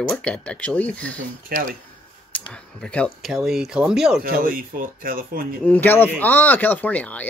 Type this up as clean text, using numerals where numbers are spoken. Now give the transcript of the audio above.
Work at, actually. I'm from Cali. Cali, Colombia or Cali? California. California.